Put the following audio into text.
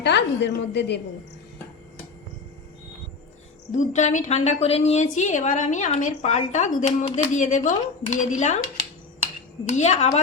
দুধের মধ্যে দেব। দুধটা আমি ঠান্ডা করে নিয়েছি। এবার আমি আমের পালটা দুধের মধ্যে দিয়ে দেব। দিয়ে দিলাম। দিয়ে আবার।